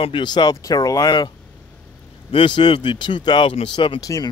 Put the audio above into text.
Columbia, South Carolina. This is the 2017